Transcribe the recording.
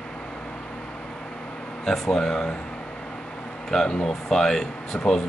FYI, got in a little fight, supposed.